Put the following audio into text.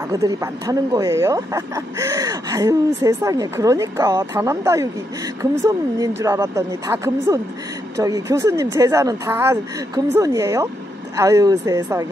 아그들이 많다는 거예요? 아유 세상에. 그러니까 다남다육이 금손인 줄 알았더니 다 금손, 저기 교수님 제자는 다 금손이에요? 아유 세상에.